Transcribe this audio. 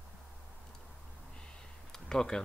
Token.